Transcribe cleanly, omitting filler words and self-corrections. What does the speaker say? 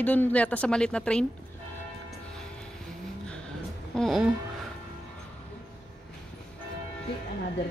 Doon yata sa maliit na train. Oo. Another.